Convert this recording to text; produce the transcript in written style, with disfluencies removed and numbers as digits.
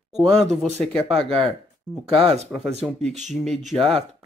Quando você quer pagar, no caso, para fazer um Pix de imediato,